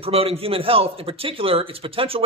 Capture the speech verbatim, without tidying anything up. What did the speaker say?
Promoting human health, in particular its potential.